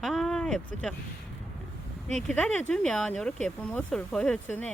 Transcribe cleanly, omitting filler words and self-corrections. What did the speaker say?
아, 예쁘죠? 네, 기다려주면 이렇게 예쁜 모습을 보여주네요.